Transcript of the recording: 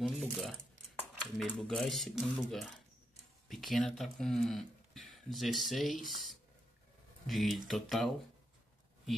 Segundo lugar. Primeiro lugar e segundo lugar. Pequena tá com 16 de total.